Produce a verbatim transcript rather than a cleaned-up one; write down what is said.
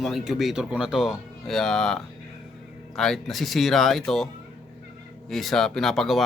Incubator ko na to. Kaya kahit nasisira ito is uh, pinapagawa.